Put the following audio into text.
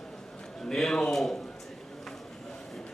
నేను.